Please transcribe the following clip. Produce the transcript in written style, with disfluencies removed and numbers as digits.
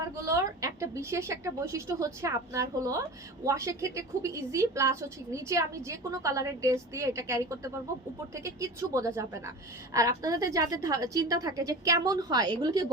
গুলোর একটা বিশেষ একটা বৈশিষ্ট্য হচ্ছে আপনার হলো ওয়াশের ক্ষেত্রে খুবই ইজি, প্লাস হচ্ছে নিচে আমি যে কোনো কালারের ড্রেস দিয়ে এটা ক্যারি করতে পারবো, উপর থেকে কিচ্ছু বোঝা যাবে না। আর আপনাদের যাদের চিন্তা থাকে যে কেমন হয়, এগুলো কি।